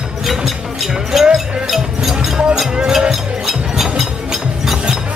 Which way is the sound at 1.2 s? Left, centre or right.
Right.